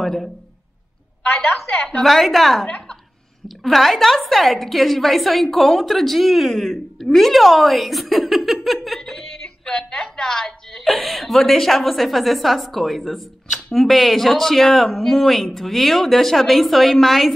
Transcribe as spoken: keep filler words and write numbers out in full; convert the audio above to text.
Vai dar certo. Vai dar. Vai dar certo, que a gente vai ser um encontro de milhões. Isso, é verdade. Vou deixar você fazer suas coisas. Um beijo, eu te amo muito, viu? Deus te abençoe mais.